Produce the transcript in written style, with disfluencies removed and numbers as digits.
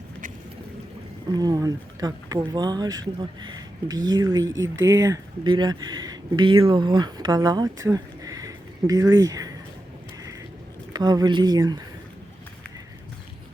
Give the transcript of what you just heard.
Вон, так поважно, білий іде біля білого палацу, білий павлін.